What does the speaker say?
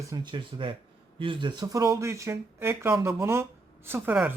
İçerisi de %0 olduğu için ekranda bunu 0 Hz.